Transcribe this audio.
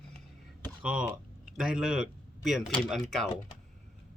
ก็ได้เลิกเปลี่ยนฟิล์มอันเก่า